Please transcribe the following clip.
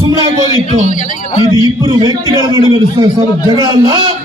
ಸುಮ್ಮನಾಗ್ಬೋದಿತ್ತು. ಇದು ಇಬ್ಬರು ವ್ಯಕ್ತಿಗಳ ನಡುವೆ ಜಗಳ ಅಲ್ಲ.